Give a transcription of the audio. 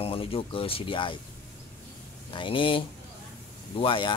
Menuju ke CDI. Nah, ini dua ya.